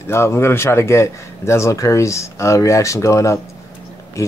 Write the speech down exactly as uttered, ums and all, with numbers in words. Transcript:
Uh, I'm gonna try to get Denzel Curry's uh, reaction going up. He